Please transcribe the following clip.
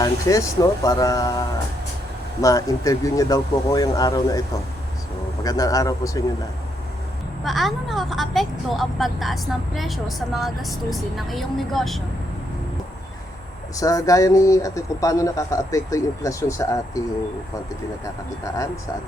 Sanchez, no, para ma-interview niya daw po ko ngayong araw na ito. So, magandang araw po sa inyo lahat. Paano nakakaapekto ang pagtaas ng presyo sa mga gastusin ng iyong negosyo? Sa gaya ni ate, kung paano nakakaapekto yung inflasyon sa ating konti pinagkakakitaan, sa